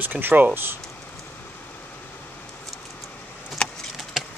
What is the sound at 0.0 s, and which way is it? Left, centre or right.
Speech, right.